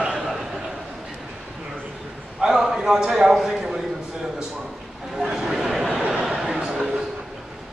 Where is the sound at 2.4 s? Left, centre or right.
Centre.